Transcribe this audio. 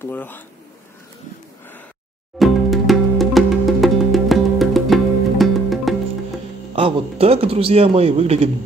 А вот так, друзья мои, выглядит